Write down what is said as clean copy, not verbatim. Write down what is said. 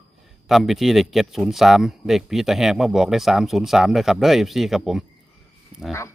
ทำพิธีได้703เลขผีตะแหกมาบอกได้303ด้วยครับเด้อ FC ครับผม ครับ